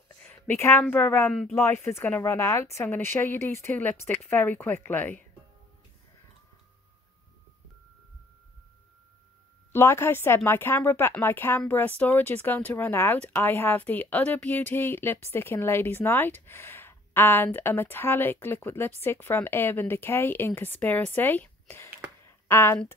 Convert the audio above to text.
My camera life is going to run out, so I'm going to show you these two lipsticks very quickly. Like I said, my camera storage is going to run out. I have the Udder Beauty lipstick in Ladies Night and a metallic liquid lipstick from Urban Decay in Conspiracy. And